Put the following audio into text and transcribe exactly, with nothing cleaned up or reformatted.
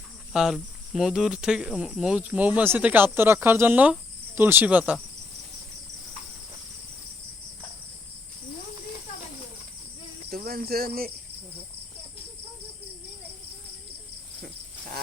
আর মধুর থেকে মৌ- মৌমাছি থেকে আত্মরক্ষার জন্য তুলসী পাতা।